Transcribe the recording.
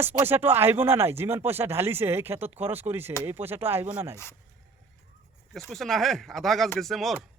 পইচাটো আহিব না নাই? যিমান পইচা ঢালিছে, সেই ক্ষেত্ৰত খৰচ কৰিছে, এই পইচাটো আহিব না নাই? কেছ পইচা নাহে, আধা গাছ গেছে মোৰ।